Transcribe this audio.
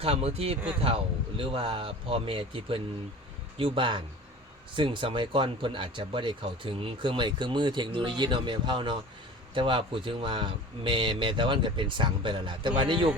ครั้งบางทีผู้เฒ่าหรือว่าพ่อแม่ที่เพิ่นอยู่บ้าน ซึ่งสมัยก่อนเพิ่นอาจจะบ่ได้เข้าถึงเครื่องไม้เครื่องมือเทคโนโลยีเนาะแม่เผาเนาะแต่ว่าพูดถึงว่าแม่ตะวันก็เป็นสังไปแล้วล่ะแต่ว่าในยุค